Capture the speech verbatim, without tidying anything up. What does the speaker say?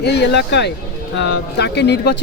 এই এলাকায় আহ, তাকে নির্বাচিত।